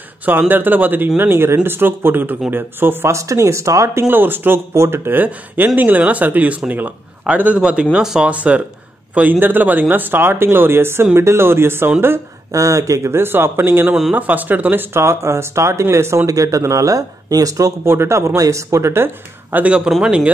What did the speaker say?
So அந்த இடத்துல பார்த்துட்டிங்கன்னா நீங்கள் ரெண்டு ஸ்ட்ரோக் போட்டுக்கிட்டு இருக்க முடியாது. ஸோ ஃபஸ்ட்டு நீங்கள் ஸ்டார்டிங்கில் ஒரு ஸ்ட்ரோக் போட்டுட்டு எண்டிங்கில் வேணால் சர்க்கிள் யூஸ் பண்ணிக்கலாம். அடுத்தது பார்த்தீங்கன்னா சாசர். இப்போ இந்த இடத்துல பார்த்தீங்கன்னா ஸ்டார்டிங்கில் ஒரு எஸ், மிடில் ஒரு எஸ் சவுண்டு கேட்குது. ஸோ அப்போ நீங்கள் என்ன பண்ணணும்னா ஃபஸ்ட் எடுத்தோடனே ஸ்டார்டிங்கில் எஸ் சவுண்டு கேட்டதுனால நீங்கள் ஸ்ட்ரோக் போட்டுட்டு அப்புறமா எஸ் போட்டுட்டு அதுக்கப்புறமா நீங்கள்